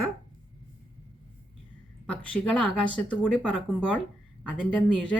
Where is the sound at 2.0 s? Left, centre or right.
Centre.